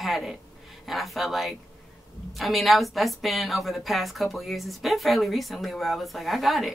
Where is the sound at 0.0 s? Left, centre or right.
Centre.